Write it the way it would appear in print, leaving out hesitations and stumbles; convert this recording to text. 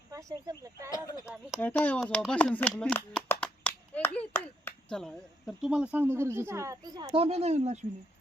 भाषण संपलं, काय वाजवू का आम्ही? काय काय वाजवा, भाषण संपलं. हे घे चल. चला, तर तुम्हाला सांगणं गरजेचं आहे. तुझ्या तांबे नाही ना अश्विनी.